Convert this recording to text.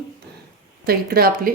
तर इकडं आपली.